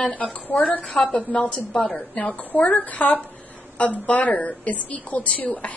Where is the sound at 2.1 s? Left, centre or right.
Left.